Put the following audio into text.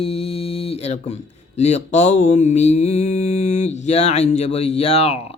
এরকম। লিকাউমি, ইয়া আইন জবর ইয়া।